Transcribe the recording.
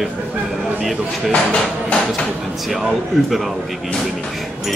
Wir doch stellen, das Potenzial überall gegeben ist.